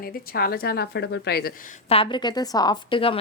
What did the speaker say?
అనేది చాలా చాలా affordable price. Fabric అయితే సాఫ్ట్గా.